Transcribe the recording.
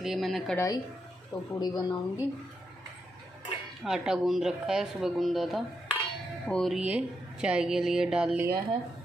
लिए मैंने कढ़ाई तो पूड़ी बनाऊंगी। आटा गूंद रखा है, सुबह गूंदा था, और ये चाय के लिए डाल लिया है।